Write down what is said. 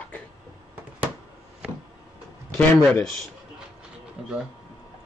Cam Reddish. Okay.